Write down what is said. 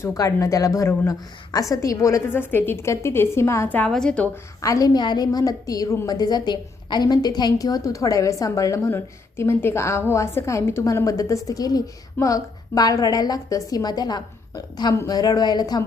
काढणं, त्याला भरवणं, असं ती बोलतच असते. तितक्यात तिथे सीमाचा आवाज येतो. आले मी आले म्हणत ती रूममध्ये जाते आणि म्हणते, thank you तू थोडा वेळ सांभाळलं म्हणून. ती म्हणते का, हो असं काय, मी तुम्हाला मदतच तर केली. मग बाळ रडायला लागतं. सीमा त्याला रडवायला थांब.